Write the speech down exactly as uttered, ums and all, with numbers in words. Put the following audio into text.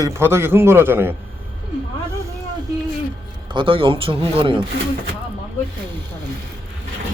이 바닥이 흥건하잖아요. 말을 해야지. 바닥이 엄청 흥건해요. 집을 다 망가져 이 사람.